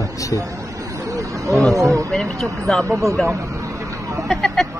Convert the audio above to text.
Şey. Oo, benimki çok güzel. Bubblegum.